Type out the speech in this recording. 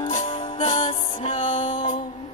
The snow.